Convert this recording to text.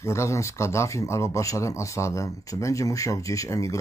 Razem z Kaddafim albo Basharem Assadem? Czy będzie musiał gdzieś emigrować?